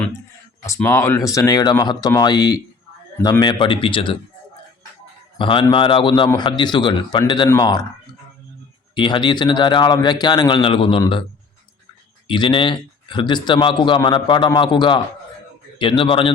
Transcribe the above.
അസ്മാഉൽ ഹുസ്നയുടെ മഹത്വമായി നമ്മെ പഠിപ്പിച്ചത്. മഹാന്മാരാകുന്ന മുഹദ്ദിസുകൾ, പണ്ഡിതന്മാർ ഈ ഹദീസിന് ധാരാളം വ്യാഖ്യാനങ്ങൾ നൽകുന്നുണ്ട്. ഇതിനെ ഹൃദിസ്ഥമാക്കുക, മനഃപ്പാഠമാക്കുക എന്ന് പറഞ്ഞു.